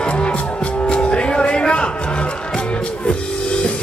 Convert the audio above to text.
Venga, venga.